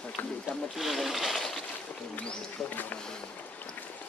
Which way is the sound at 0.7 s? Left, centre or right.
Centre.